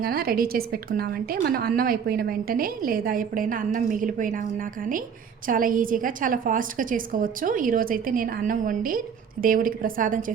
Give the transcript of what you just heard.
Ready చేసి పెట్టుకున్నామంటే మనం అన్నం అయిపోయిన వెంటనే లేదా ఎప్పుడైనా అన్నం మిగిలిపోయినా ఉన్నా కానీ చాలా ఈజీగా చాలా ఫాస్ట్గా చేసుకోవచ్చు. ఈరోజైతే నేను అన్నం వండి దేవుడికి ప్రసాదం.